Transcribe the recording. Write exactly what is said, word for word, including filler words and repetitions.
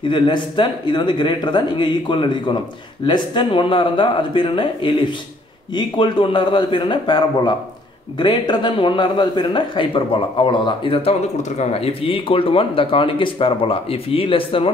இது less than, இது வந்து கிரேட்டர் தென், இங்கே ஈக்குவல் எழுதிக்கணும். லெஸ் தென் ஒன்னாக இருந்தால் அது பேர் என்ன? Ellipse. Equal to ஒன்னாக இருந்தால் அது பேர் என்ன? Parabola. Greater than ஒன்னாக இருந்தால் அது பேர் என்ன? ஹைப்பர்போலா. அவ்வளோதான். இதைத்தான் வந்து கொடுத்துருக்காங்க. If equal to one, the conic is parabola. If e less than one.